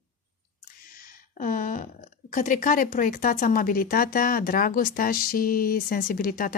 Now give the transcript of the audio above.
Către care proiectați amabilitatea, dragostea și sensibilitatea.